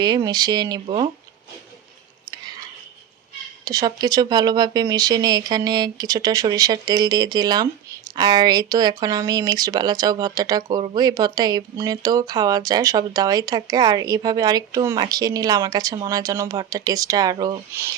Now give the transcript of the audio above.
মিশিয়ে নিব। তো সব কিছু ভালোভাবে মিশিয়ে নিয়ে এখানে কিছুটা সরিষার তেল দিয়ে দিলাম। আর এই তো এখন আমি মিক্সড বালাচাও ভর্তাটা করব। এই ভর্তা এমনিতেও খাওয়া যায়, সব দেওয়াই থাকে। আর এভাবে আরেকটু মাখিয়ে নিলে আমার কাছে মনে হয় যেন ভর্তার টেস্টটা আরও